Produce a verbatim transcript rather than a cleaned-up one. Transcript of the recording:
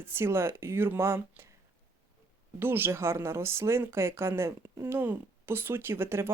Ціла юрма. Дуже гарна рослинка, яка не, ну, по суті, витривала.